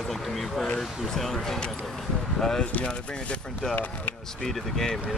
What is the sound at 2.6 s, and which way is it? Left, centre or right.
Speech, left.